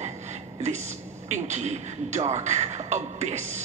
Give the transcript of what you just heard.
This inky, dark abyss.